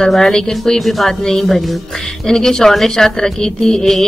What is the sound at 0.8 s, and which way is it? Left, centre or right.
A woman's voice, centre.